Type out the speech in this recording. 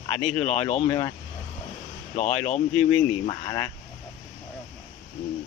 อันนี้คือรอยล้มใช่ไหม รอยล้มที่วิ่งหนีหมานะ